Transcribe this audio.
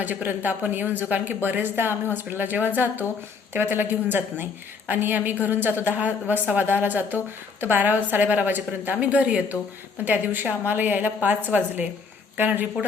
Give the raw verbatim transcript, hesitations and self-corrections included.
वाजेपर्यंत आपण येऊन जाऊ, कारण की बरेचदा आम्ही हॉस्पिटलला जेव्हा जातो तेव्हा त्याला घेऊन जात नाही आणि आम्ही घरून जातो दहा व सव्वा दहाला जातो, तर बारा साडेबारा वाजेपर्यंत आम्ही घरी येतो. पण त्या दिवशी आम्हाला यायला पाच वाजले, कारण रिपोर्ट.